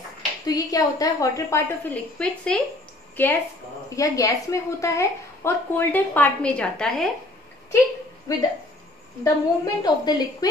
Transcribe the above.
तो ये क्या होता है, hotter part of a liquid से गैस या गैस में होता है और कोल्डर पार्ट में जाता है, ठीक, with the movement of the liquid.